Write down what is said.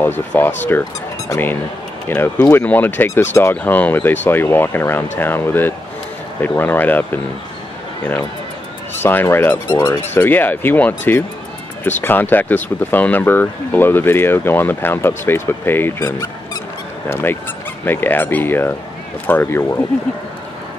As a foster. I mean, you know, who wouldn't want to take this dog home if they saw you walking around town with it? They'd run right up and, you know, sign right up for her. So yeah, if you want to, just contact us with the phone number below the video. Go on the Pound Pups Facebook page and, you know, make Abby a part of your world.